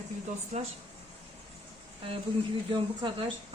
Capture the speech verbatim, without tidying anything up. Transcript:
Sevgili dostlar, bugünkü videom bu kadar.